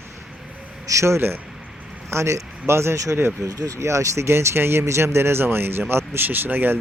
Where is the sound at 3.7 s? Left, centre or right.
Right.